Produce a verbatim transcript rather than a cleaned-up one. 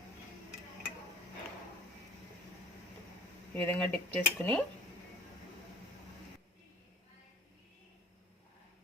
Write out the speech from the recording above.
ఈ విధంగా డిప్ చేసుకుని.